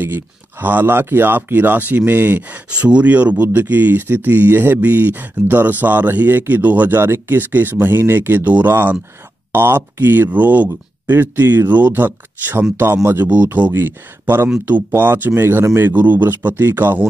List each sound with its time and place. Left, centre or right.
0.0 s speech: right
2.7 s speech: centre; by 13.3 s right
13.3 s speech: right